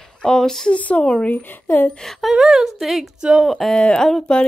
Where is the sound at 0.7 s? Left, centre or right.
Left.